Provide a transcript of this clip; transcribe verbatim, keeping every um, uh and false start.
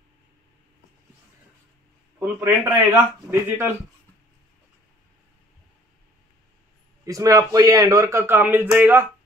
Full print रहेगा digital. इसमें आपको ये हैंडवर्क का काम मिल जाएगा।